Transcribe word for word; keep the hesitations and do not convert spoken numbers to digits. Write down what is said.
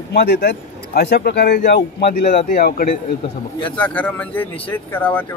उपमा देत आहेत. अशा प्रकारे ज्या उपमा दिल्या जाते याकडे कसं बघ? याचा खरं म्हणजे निषेध करावा.